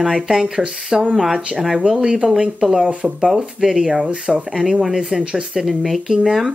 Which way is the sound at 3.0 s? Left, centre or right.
Right.